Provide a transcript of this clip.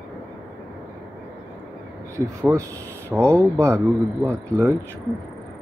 Se for só o barulho do Atlântico,